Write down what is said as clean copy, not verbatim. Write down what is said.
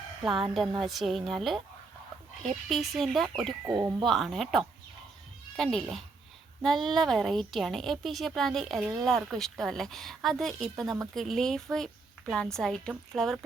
Plant എന്ന് വെച്ച് കഴിഞ്ഞാൽ എപ്പീസിയന്റെ ഒരു കോംബോ ആണ് കേട്ടോ. കണ്ടില്ലേ, നല്ല വെറൈറ്റിയാണ്. എപ്പീഷ്യ പ്ലാന്റ് എല്ലാവർക്കും ഇഷ്ടമല്ലേ? അത് ഇപ്പം നമുക്ക് ലീഫ് പ്ലാന്റ്സ് ആയിട്ടും ഫ്ലവർ.